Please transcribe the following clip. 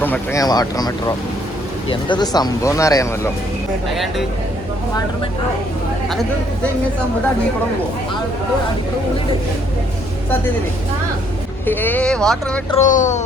Metro, water metro എന്തത് സംഭവം എന്ന് അറിയാമല്ലോ. Water metro. അത് ഇതെങ്ങനെ സംഭവം? അടിയിൽ കൂടെ പോവോ സത്യത്തില്? ഏ, വാട്ടർ മെട്രോ.